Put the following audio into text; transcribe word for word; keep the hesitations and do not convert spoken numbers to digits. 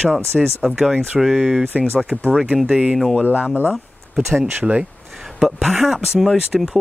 Chances of going through things like a brigandine or a lamella, potentially, but perhaps most importantly,